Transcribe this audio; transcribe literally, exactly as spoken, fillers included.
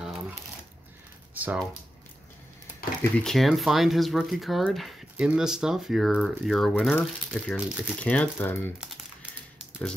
Um, so if you can find his rookie card in this stuff, you're you're a winner. If you're if you can't, then there's